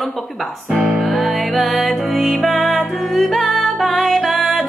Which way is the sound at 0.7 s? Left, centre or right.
Right.